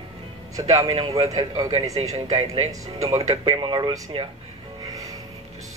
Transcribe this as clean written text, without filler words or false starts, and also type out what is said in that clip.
Sa dami ng World Health Organization guidelines, dumagdag pa yung mga rules niya.